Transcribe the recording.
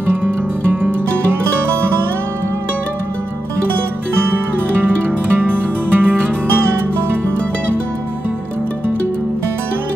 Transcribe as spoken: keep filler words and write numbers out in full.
(no speech)